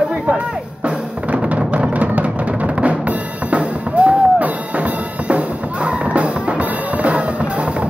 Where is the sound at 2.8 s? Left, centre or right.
Right.